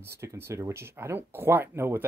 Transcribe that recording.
To consider, which I don't quite know what